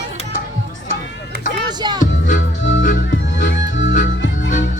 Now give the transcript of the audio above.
Zuzia!